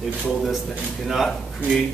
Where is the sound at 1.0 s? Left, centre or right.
Centre.